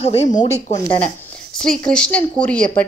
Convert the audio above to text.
மூடிக்கொண்டன. ஸ்ரீ கிருஷ்ணன் கூறியபடி.